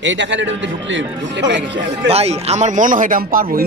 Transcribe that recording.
এইটা খালি ওটার মধ্যে ঢুকলে পেয়ে গেছে। ভাই আমার মনে হয় এটা আমি পারবো।